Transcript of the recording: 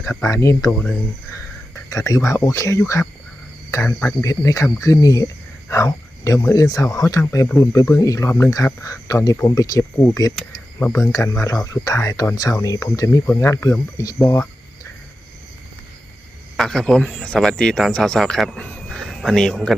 ครับปลานิ่นตัวหนึ่ง ก็ถือว่าโอเคอยู่ครับ การปักเบ็ดในค่ำคืนนี้ เอาเดี๋ยวมื้ออื่นเช้าเฮาจั่งไปลุ้นไปเบิ่งอีกรอบหนึ่งครับ ตอนที่ผมไปเก็บกู้เบ็ด มาเบิ่งกันว่ารอบสุดท้ายตอนเช้านี้ผมจะมีผลงานเพิ่มอีกบ่ ครับผม สวัสดีตอนเช้าๆ ครับ วันนี้ผมก็